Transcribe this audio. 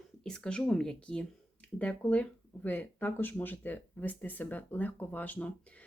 І скажу вам, які. Деколи ви також можете вести себе легковажно.